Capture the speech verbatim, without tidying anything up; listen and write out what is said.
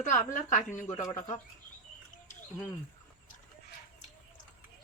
Apple আর কাটিনি, গোটা গোটা খাও। হুম।